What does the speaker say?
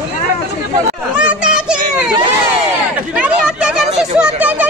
ମାତା କି। ନାରୀ ଅତ୍ୟାଚାର, ଶିଶୁ ଅତ୍ୟାଚାର।